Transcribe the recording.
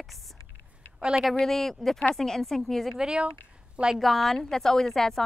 Or like a really depressing NSYNC music video, like Gone. That's always a sad song.